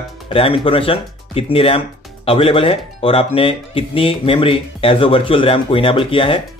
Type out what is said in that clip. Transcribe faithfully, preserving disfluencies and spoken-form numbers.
RAM information, कितनी RAM available है और आपने कितनी memory as a virtual RAM को इनेबल किया है।